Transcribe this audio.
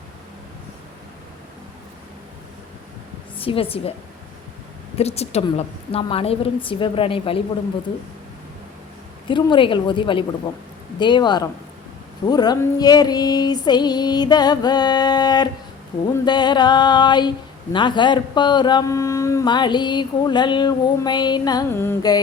சிவ சிவ. திருச்சிற்றம்பலம். நாம் அனைவரும் சிவபிரானை வழிபடும்போது திருமுறைகள் ஓதி வழிபடுவோம். தேவாரம். புறம் எரி செய்தவர் பூந்தராய் நகர்ப்புறம் மலிகுழல் உமை நங்கை.